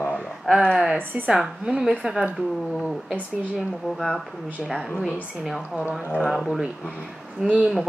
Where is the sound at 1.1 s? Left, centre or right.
Centre.